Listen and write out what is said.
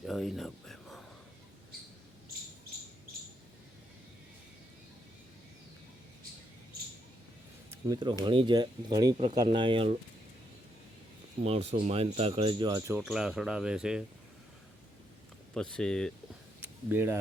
જય નાગભાઈ મામા. મિત્રો, ઘણી પ્રકારના અહીંયા માણસો માનતા કરે. જો આ ચોટલા ચડાવે છે, પછી બેડા.